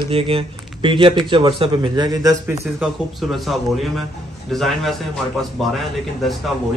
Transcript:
दिए गए हैं। PDF picture WhatsApp पे मिल जाएगी। 10 पीसेस का खूबसूरत सा वॉल्यूम है। डिज़ाइन वैसे हमारे पास 12 है, लेकिन 10 का वॉल्यूम।